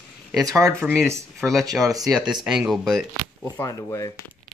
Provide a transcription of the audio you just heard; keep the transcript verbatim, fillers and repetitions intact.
It's hard for me to for let y'all to see at this angle, but we'll find a way.